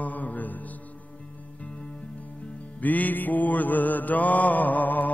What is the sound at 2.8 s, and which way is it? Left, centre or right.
Mantra, left.